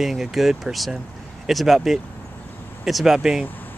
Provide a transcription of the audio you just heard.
Being a good person. It's about being.